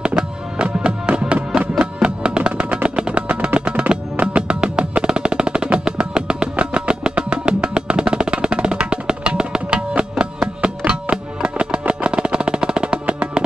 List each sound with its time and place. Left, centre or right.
0.0 s music: centre